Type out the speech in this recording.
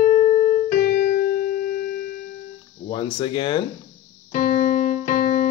Once again.